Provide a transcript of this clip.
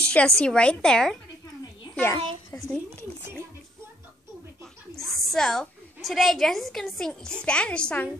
Jessie right there. Yeah, that's me. So, today Jessie's going to sing a Spanish song.